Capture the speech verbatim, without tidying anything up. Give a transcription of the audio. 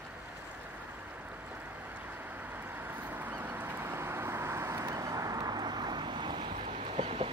(no speech)